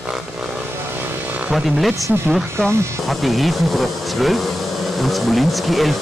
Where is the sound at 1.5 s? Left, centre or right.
Centre.